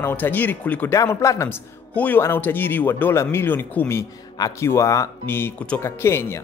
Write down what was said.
Ana utajiri kuliko Diamond Platnumz. Huyu ana utajiri wa dola milioni 10 akiwa ni kutoka Kenya.